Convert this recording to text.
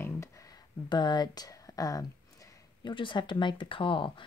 But you'll just have to make the call.